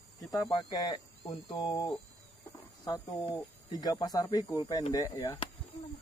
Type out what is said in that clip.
Kita pakai untuk 1-3 pasar pikul pendek ya.